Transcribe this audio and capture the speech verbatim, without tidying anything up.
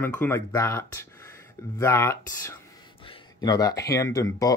Including like that, that, you know, that hand and book.